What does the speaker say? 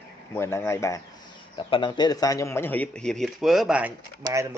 មួយហ្នឹងហើយបាទតែប៉ុណ្្នឹងទេដោយសារខ្ញុំមិញរៀបធ្វើបាទបាយ។